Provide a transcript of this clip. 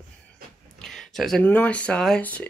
So it's a nice size.